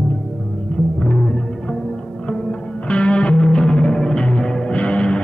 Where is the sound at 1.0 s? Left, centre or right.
Left.